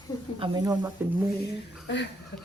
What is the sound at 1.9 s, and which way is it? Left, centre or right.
Speech, left.